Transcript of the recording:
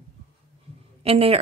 And they